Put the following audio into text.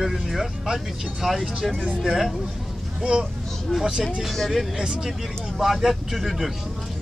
Görünüyor. Halbuki tarihçemizde bu Osetillerin eski bir ibadet türüdür.